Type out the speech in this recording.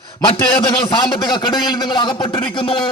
മറ്റേതെങ്കിലും സാമ്പത്തിക കെടുതിയിൽ നിങ്ങൾ അകപ്പെട്ടിരിക്കുന്നുവോ?